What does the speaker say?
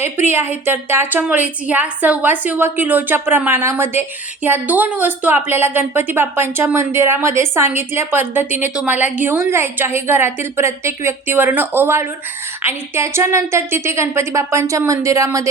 प्रिय आहे. तर त्याच्यामुळेच ह्या 1.25 किलोच्या प्रमाणामध्ये ह्या दोन वस्तू आपल्याला गणपती बाप्पांच्या मंदिरामध्ये सांगितल्या पद्धतीने तुम्हाला घेऊन जायचे आहे घरातील प्रत्येक व्यक्तीवरनं ओवाळून. आणि त्याच्यानंतर तिथे गणपती बाप्पांच्या मंदिरामध्ये.